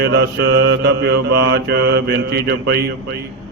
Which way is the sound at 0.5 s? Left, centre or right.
Right.